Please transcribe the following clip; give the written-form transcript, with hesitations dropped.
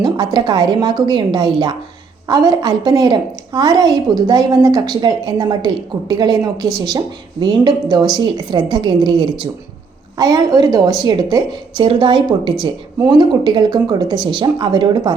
അത്ര കാര്യമാക്കുകയുണ്ടായില്ല. അവർ അല്പനേരം ആരാ ഈ പുതുതായി വന്ന കക്ഷികൾ എന്ന മട്ടിൽ കുട്ടികളെ നോക്കിയ ശേഷം വീണ്ടും ദോശയിൽ ശ്രദ്ധ കേന്ദ്രീകരിച്ചു. അയാൾ ഒരു ദോശയെടുത്ത് ചെറുതായി പൊട്ടിച്ച് 3 കുട്ടികൾക്കും കൊടുത്ത ശേഷം അവരോട് പറഞ്ഞു.